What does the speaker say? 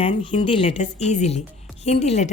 Learn Hindi letters easily. Hindi letters.